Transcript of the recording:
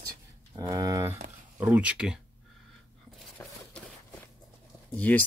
Ручки. Есть.